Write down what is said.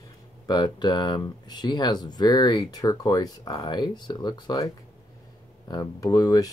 But she has very turquoise eyes, it looks like. Bluish.